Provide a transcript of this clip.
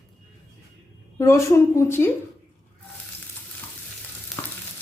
রসুন কুচি।